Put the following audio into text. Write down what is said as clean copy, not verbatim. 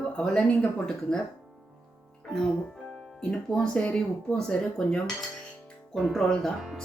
அவ்வளோ நீங்கள் போட்டுக்குங்க. நான் இனிப்பும் சரி உப்பும் சரி கொஞ்சம் கண்ட்ரோல் தான்.